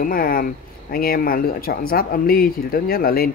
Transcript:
Nếu mà anh em mà lựa chọn giáp âm ly thì tốt nhất là lên.